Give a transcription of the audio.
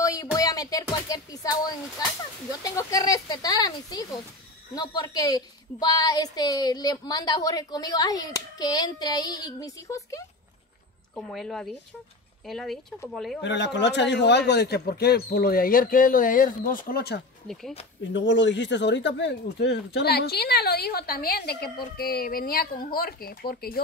Y voy a meter cualquier pisado en mi casa. Yo tengo que respetar a mis hijos. No porque va, le manda a Jorge conmigo, ay, que entre ahí, ¿y mis hijos qué? Como él lo ha dicho. Él ha dicho, como le digo. Pero la Colocha dijo algo de que por qué, por lo de ayer, ¿qué es lo de ayer, vos, Colocha? ¿De qué? Y no vos lo dijiste ahorita, pe. Ustedes escucharon. La China lo dijo también, de que porque venía con Jorge, porque yo